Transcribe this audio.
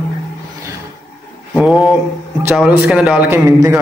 वो चावल उसके अंदर डाल के मिलते।